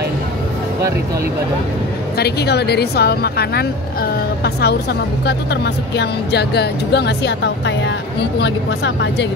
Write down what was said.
Apa ritual ibadah. Kak Riki, kalau dari soal makanan pas sahur sama buka tuh termasuk yang jaga juga nggak sih, atau kayak mumpung lagi puasa apa aja gitu?